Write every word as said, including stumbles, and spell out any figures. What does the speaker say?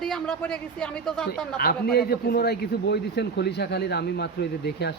আমরা পড়ে গেছি, আমি তো জানতাম না। আপনি এই যে পুনরায় কিছু বই দিচ্ছেন খলিশাখালীর, আমি মাত্র এই যে দেখে।